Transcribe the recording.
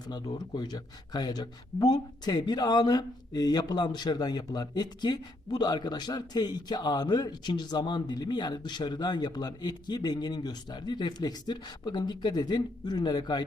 Doğru kayacak. Bu T1 anı yapılan dışarıdan yapılan etki. Bu da arkadaşlar T2 anı, ikinci zaman dilimi, yani dışarıdan yapılan etki dengenin gösterdiği reflekstir. Bakın dikkat edin, ürünlere kaydı.